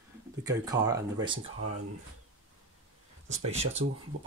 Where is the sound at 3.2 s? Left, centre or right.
Centre.